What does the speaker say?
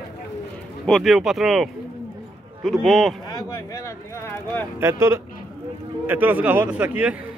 Bom dia, patrão. Tudo bom? Água geladinha, água. É todas as garrotas aqui, é?